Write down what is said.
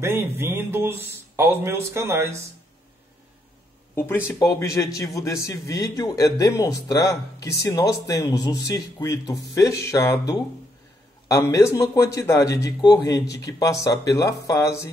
Bem-vindos aos meus canais. O principal objetivo desse vídeo é demonstrar que se nós temos um circuito fechado, a mesma quantidade de corrente que passar pela fase